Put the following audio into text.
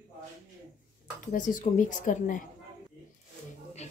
बस इसको मिक्स करना है।